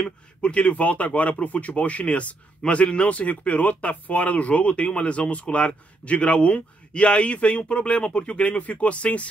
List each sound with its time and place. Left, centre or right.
0.0 s speech: left